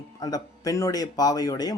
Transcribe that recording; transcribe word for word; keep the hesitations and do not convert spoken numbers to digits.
அந்த பெண்ணுடைய பாவையோடைய.